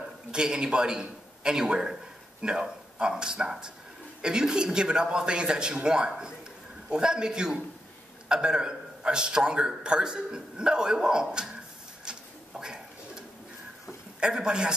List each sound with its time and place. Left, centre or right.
0.3 s a man's voice: centre
12.0 s pigeon: centre
14.2 s a man's voice: centre